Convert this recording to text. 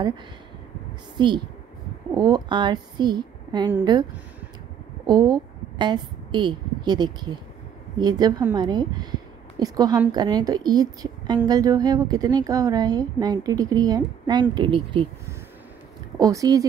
ORC and OSA, ये देखिए, ये जब हमारे इसको हम कर रहे हैं तो ईच एंगल जो है वो कितने का हो रहा है, 90 degree and 90 degree. OC is